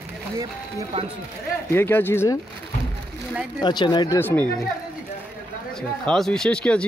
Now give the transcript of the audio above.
ये 500। ये क्या चीज़ है? ये नाइट ड्रेस। अच्छा, नाइट ड्रेस में ही है। अच्छा, खास विशेष क्या चीज़?